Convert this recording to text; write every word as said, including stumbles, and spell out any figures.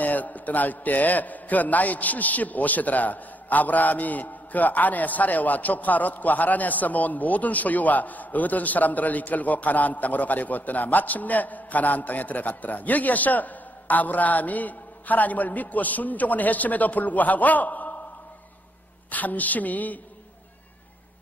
떠날 때 그 나이 칠십오 세더라. 아브라함이 그 아내 사래와 조카 롯과 하란에서 모은 모든 소유와 얻은 사람들을 이끌고 가나안 땅으로 가려고 떠나 마침내 가나안 땅에 들어갔더라. 여기에서 아브라함이 하나님을 믿고 순종을 했음에도 불구하고 탐심이